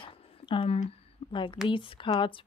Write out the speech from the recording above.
Like these cards.